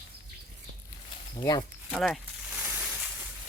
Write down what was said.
ยัง เอาเลย